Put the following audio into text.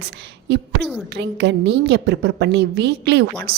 இப்படி ஒரு ட்ரிங்கை நீங்கள் ப்ரிப்பேர் பண்ணி வீக்லி ஒன்ஸ்.